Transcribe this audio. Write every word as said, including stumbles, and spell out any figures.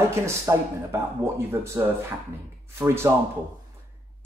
Making a statement about what you've observed happening. For example,